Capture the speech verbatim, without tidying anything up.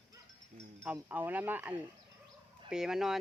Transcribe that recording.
อืม เอาเอาแล้วมาอันเปมานอน